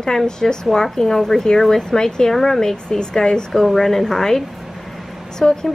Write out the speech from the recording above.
Sometimes just walking over here with my camera makes these guys go run and hide. So it can